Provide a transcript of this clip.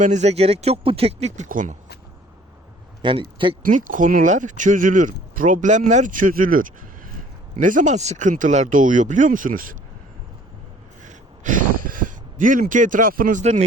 Düşünmenize gerek yok. Bu teknik bir konu. Yani teknik konular çözülür. Problemler çözülür. Ne zaman sıkıntılar doğuyor biliyor musunuz? Diyelim ki etrafınızda